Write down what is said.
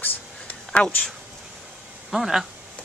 Ouch. Mona.